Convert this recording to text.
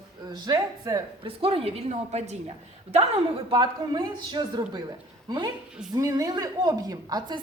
Ж – це прискорення вільного падіння. В даному випадку ми що зробили? Ми змінили об'єм, а це